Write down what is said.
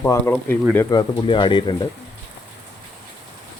ഭാഗങ്ങളും ഈ വീഡിയോക്കകത്ത് പുള്ളി ആഡ് ചെയ്തിട്ടുണ്ട്.